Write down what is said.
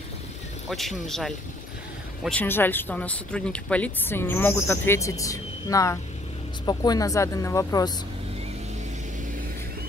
Очень жаль. Очень жаль, что у нас сотрудники полиции не могут ответить на спокойно заданный вопрос.